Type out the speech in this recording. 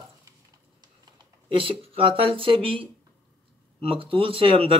इश्क कातिल से भी मकतूल से हमदर्द।